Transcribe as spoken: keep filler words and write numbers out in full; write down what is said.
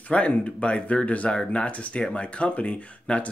Threatened by their desire not to stay at my company, not to